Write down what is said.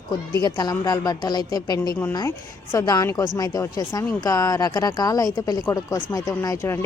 కొద్దిగా తలంబ్రాల బట్టలు అయితే పెండింగ్ ఉన్నాయి. సో దానికోసం అయితే వచ్చేసాం. ఇంకా రకరకాల అయితే పెళ్లి కొడుకు కోసం అయితే ఉన్నాయి చూడండి.